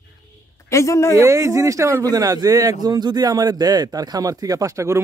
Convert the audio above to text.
এই জন্য এই জিনিসটা মানুষ বোঝে না যে একজন যদি আমারে দেয় তার খামার থেকে 5টা গরু।